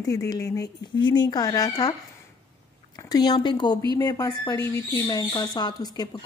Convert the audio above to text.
थी, दिल लेने ही नहीं कर रहा था। तो यहाँ पे गोभी मेरे पास पड़ी हुई थी, मैं इनका साथ उसके।